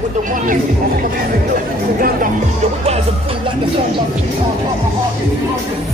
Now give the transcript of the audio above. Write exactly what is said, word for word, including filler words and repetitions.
With the runners, I rise and fall like the thunder.